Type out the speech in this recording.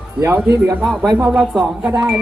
เดี๋ยวที่เหลือก็ไว้มอบรอบสองก็ได้